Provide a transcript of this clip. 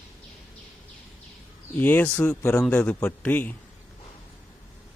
இயேசு பிறந்தது பற்றி.